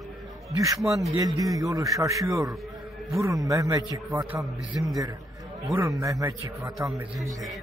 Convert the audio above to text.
Düşman geldiği yolu şaşıyor. Vurun Mehmetçik, vatan bizimdir. Vurun Mehmetçik, vatan bizimdir.